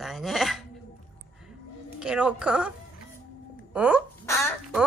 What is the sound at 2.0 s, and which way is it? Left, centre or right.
A woman's voice, centre.